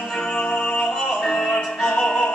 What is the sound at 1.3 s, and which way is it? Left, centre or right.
Music, left.